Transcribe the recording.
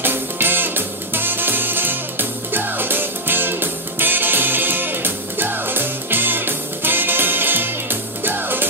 (no speech)